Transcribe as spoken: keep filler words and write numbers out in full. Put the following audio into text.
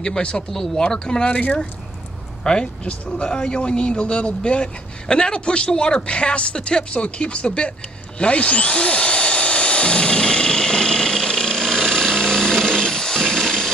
Give myself a little water coming out of here, right? Just uh, you only need a little bit. And that'll push the water past the tip so it keeps the bit nice and cool.